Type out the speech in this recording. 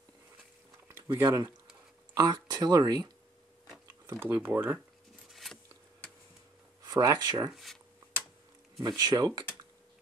We got an Octillery with a blue border. Fracture. Machoke.